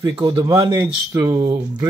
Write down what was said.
We could manage to